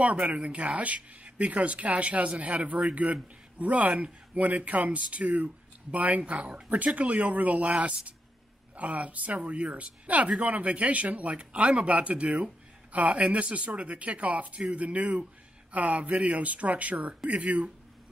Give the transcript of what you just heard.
Far better than cash, because cash hasn't had a very good run when it comes to buying power, particularly over the last several years. Now, if you're going on vacation, like I'm about to do, and this is sort of the kickoff to the new video structure. If you